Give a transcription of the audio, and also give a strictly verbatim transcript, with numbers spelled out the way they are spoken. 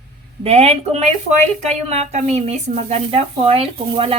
Then, kung may foil kayo mga kamimis, maganda foil. Kung wala